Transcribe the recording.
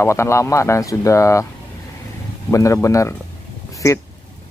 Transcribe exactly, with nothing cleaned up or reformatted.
Perawatan lama dan sudah benar-benar fit.